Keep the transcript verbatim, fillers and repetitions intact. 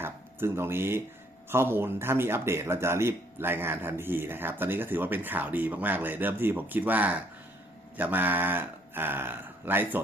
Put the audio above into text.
ครับ ซึ่งตรงนี้ข้อมูลถ้ามีอัปเดตเราจะรีบรายงานทันทีนะครับ ตอนนี้ก็ถือว่าเป็นข่าวดีมากๆเลย เดิมที่ผมคิดว่า จะมา ไลฟ์สด